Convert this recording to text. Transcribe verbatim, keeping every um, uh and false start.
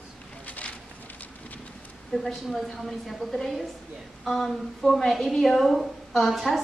The question was, how many samples did I use? Yeah. Um, for my A B O uh, test,